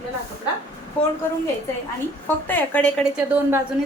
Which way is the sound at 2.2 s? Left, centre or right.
Centre.